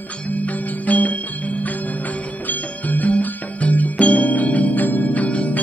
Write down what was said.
(no speech)